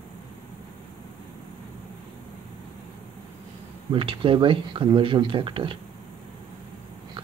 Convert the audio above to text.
Multiply by conversion factor.